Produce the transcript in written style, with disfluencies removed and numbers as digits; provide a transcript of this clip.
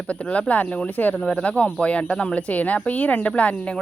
വലുപ്പത്തിലുള്ള പ്ലാന്റും കൂടി ചേർന്ന് വരുന്ന കോംബോയാണ് കേട്ടോ നമ്മൾ ചെയ്യണത്. അപ്പോൾ ഈ രണ്ട് പ്ലാന്റിന്റെയും കൂടെ